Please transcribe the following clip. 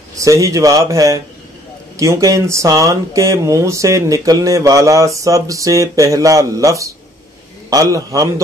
सही जवाब है, क्योंकि इंसान के मुंह से निकलने वाला सबसे पहला लफ्ज़ अल्हम्दु।